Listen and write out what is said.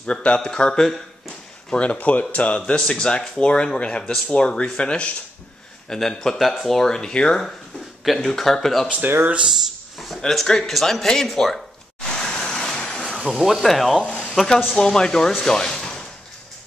Ripped out the carpet. We're going to put this exact floor in. We're going to have this floor refinished and then put that floor in here. Get new carpet upstairs. And it's great because I'm paying for it. What the hell? Look how slow my door is going.